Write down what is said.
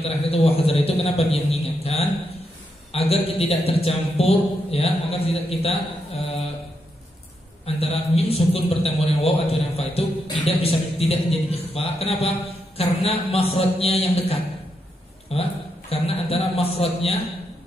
Terakhir itu wahzar itu kenapa dia mengingatkan agar kita tidak tercampur ya, agar tidak kita antara mim sukun bertemu dengan waw atau dengan fa itu tidak bisa tidak jadi ikhfa. Kenapa? Karena makhrajnya yang dekat. Apa? Karena antara makhrajnya